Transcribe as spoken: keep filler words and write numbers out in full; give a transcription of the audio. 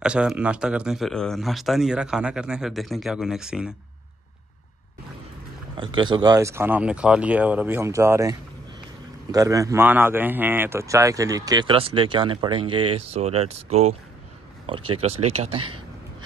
अच्छा नाश्ता करते हैं, फिर नाश्ता नहीं है, खाना करते हैं, फिर देखते हैं क्या कोई नेक्स्ट सीन है। Okay so guys, खाना हमने खा लिया है और अभी हम जा रहे हैं घर में, मेहमान आ गए हैं तो चाय के लिए केक रस लेके आने पड़ेंगे। So let's go और केक रस लेके आते हैं।